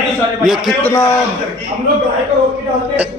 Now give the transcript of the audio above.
ये कितना हम लोग गाय को रोटी डालते हैं।